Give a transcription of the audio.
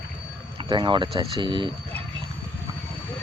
தேங்காய் உடைச்சாச்சு.